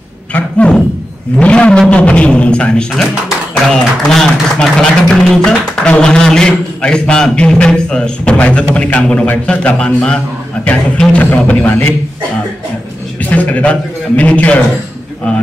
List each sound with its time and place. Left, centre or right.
0.3 s a sound: centre
1.4 s a man's voice: centre
13.2 s a man's voice: centre